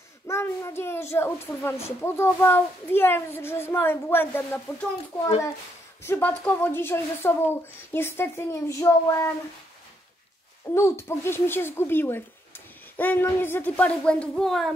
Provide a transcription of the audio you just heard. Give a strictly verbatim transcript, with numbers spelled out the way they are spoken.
Mam nadzieję, że utwór Wam się podobał. Wiem, że z małym błędem na początku, ale przypadkowo dzisiaj ze sobą niestety nie wziąłem nut, bo gdzieś mi się zgubiły. No niestety parę błędów było, ale